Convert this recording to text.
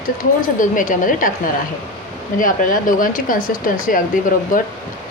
तर थोडंसं दूध मी याच्यामध्ये टाकणार आहे, म्हणजे आपल्याला दोघांची कन्सिस्टन्सी अगदी बरोबर.